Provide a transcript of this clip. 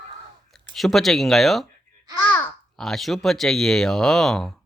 슈퍼잭인가요? 어. 아, 슈퍼잭이에요.